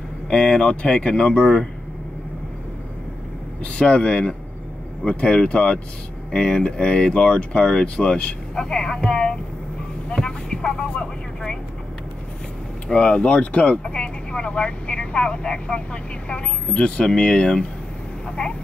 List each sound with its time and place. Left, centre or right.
0.3 s speech: centre
3.6 s speech: left
10.5 s speech: centre
12.8 s speech: left